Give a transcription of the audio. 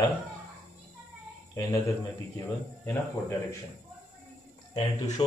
Another may be given in upward direction. And to show